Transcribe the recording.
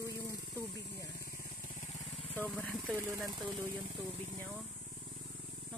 Yung tubig niya. Sobrang tulo ng tulo yung tubig niya, oh.